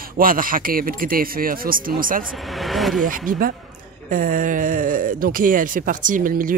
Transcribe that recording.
واضح هكايا بالقدا في وسط المسلسل. يا حبيبه، donc هي elle fait partie من ال milieu.